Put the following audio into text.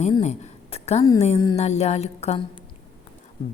Тканинна лялька.